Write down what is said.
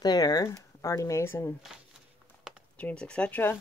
There, Artymaze and Dreams, etc.